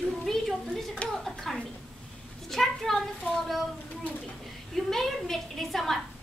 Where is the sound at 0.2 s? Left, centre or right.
Centre.